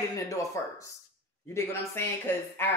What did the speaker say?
In the door first. You dig what I'm saying? Because